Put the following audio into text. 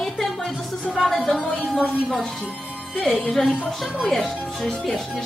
Tempo jest dostosowane do moich możliwości. Ty, jeżeli potrzebujesz, przyspiesz.